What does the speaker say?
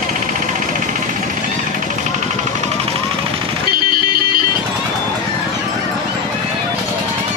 (no speech)